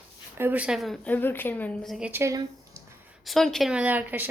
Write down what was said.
Öbür sayfa, öbür kelimemize geçelim. Son kelimeler arkadaşlar.